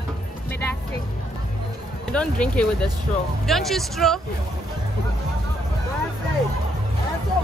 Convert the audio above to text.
Medase. I don't drink it with a straw. Don't you straw?